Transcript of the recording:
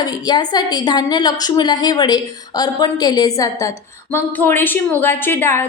यासाठी धान्यलक्ष्मीला हे वडे अर्पण केले जातात. मग थोडीशी मुगाची डाळ.